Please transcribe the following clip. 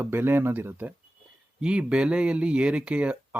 ಬೆಲೆ ಅನ್ನೋದಿರುತ್ತೆ. ಈ ಬೆಲೆಯಲ್ಲಿ ಏರಿಕೆಯ.